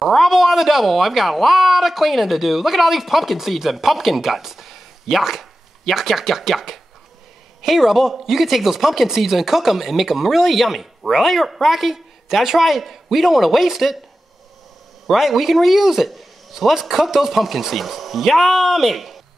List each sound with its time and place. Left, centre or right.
0.0 s speech: centre
15.0 s speech: centre